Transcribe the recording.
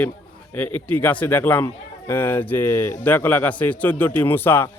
একটি গাছে দেখলাম যে দয়াকলা গাছে 14টি মুসা।